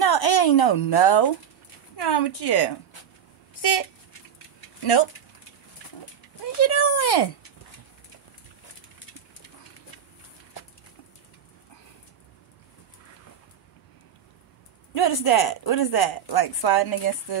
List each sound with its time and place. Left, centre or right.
0.0 s speech: left
6.4 s speech: left
15.0 s speech: left